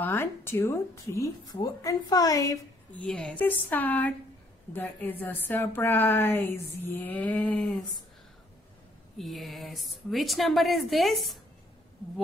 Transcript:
1, 2, 3, 4 and 5. Yes. Let's start. There is a surprise. Yes. Yes. Which number is this?